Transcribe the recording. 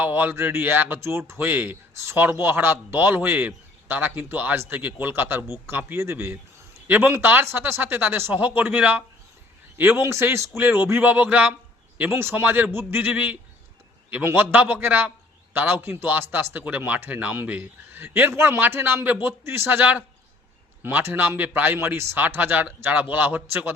Already একজোট হয়ে সর্বহারা দল হয়ে তারা কিন্তু আজ থেকে কলকাতার বুক কাঁপিয়ে দেবে। এবং তার সাথে সাথে তাদের সহকর্মীরা এবং সেই স্কুলের অভিভাবকরা এবং সমাজের বুদ্ধিজীবী এবং অধ্যাপকেরা, তারাও কিন্তু আস্তে আস্তে করে মাঠে নামবে। এরপর মাঠে নামবে 32,000, মাঠে নামবে প্রাইমারি 60,000, যারা বলা হচ্ছে কথা।